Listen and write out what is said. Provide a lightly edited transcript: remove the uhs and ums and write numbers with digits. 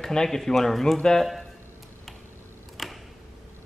Connect if you want to remove that.